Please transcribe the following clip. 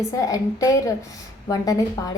Entire వంట అనేది పాడే.